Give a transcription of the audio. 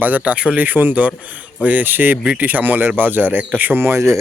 বাজারটা আসলেই সুন্দর। ওই সেই ব্রিটিশ আমলের বাজার। একটা সময়।